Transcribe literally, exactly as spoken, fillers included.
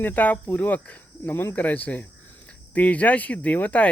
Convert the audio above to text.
कृतज्ञतापूर्वक नमन करायचं आहे. तेजाची देवता.